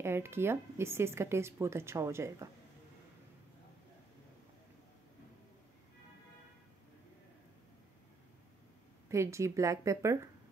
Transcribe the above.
Add किया, इससे इसका टेस्ट बहुत अच्छा हो जाएगा। फिर जी ब्लैक पेपर।